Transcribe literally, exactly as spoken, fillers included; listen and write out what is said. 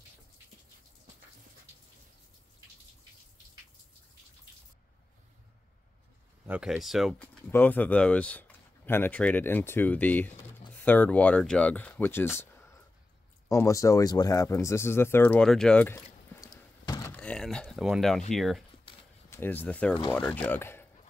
Okay, so both of those penetrated into the third water jug, which is almost always what happens. This is the third water jug, and the one down here is the third water jug.